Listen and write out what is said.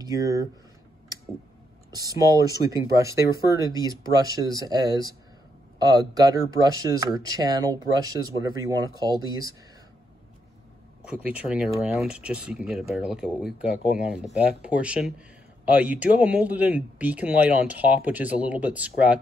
Your smaller sweeping brush. They refer to these brushes as gutter brushes or channel brushes, whatever you want to call these. Quickly turning it around just so you can get a better look at what we've got going on in the back portion. You do have a molded-in beacon light on top, which is a little bit scratched.